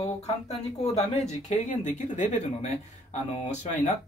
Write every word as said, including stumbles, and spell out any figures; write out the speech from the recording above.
簡単にこうダメージ軽減できるレベルのね、あのシワになって。